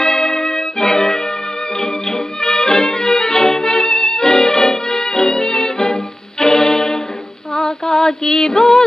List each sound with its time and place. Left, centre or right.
0.0 s music: centre
7.5 s female singing: centre